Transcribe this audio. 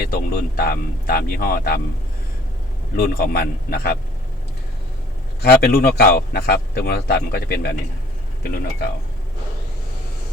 ตรงรุ่นตามยี่ห้อตาม รุ่นของมันนะครับ ถ้าเป็นรุ่นเก่าๆนะครับเทอร์โมสตัทมันก็จะเป็นแบบนี้นะเป็นรุ่นเก่า